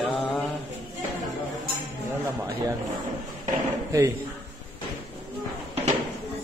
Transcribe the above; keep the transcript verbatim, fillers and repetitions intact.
A lamah hian hei.